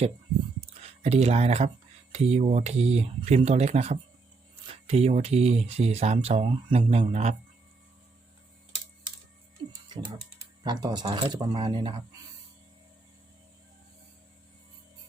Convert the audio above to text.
7 ID Line นะครับ TOT พิมพ์ตัวเล็กนะครับ TOT 43211นะครับ โอเคนะครับ การต่อสายก็จะประมาณนี้นะครับ